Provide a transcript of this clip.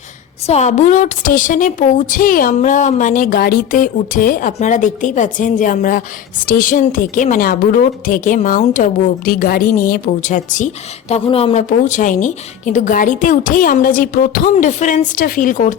So Abu road স্টেশনে পৌঁছেই আমরা মানে গাড়িতে উঠে আপনারা দেখতেই পাচ্ছেন যে আমরা স্টেশন থেকে মানে আবু রোড থেকে মাউন্ট আবু অবধি গাড়ি নিয়ে পৌঁছাচ্ছি। তখনও আমরা পৌঁছাইনি, কিন্তু গাড়িতে উঠেই আমরা যে প্রথম ডিফারেন্সটা ফিল